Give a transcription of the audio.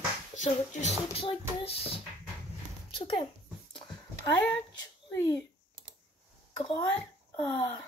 So it just looks like this. It's okay. I actually got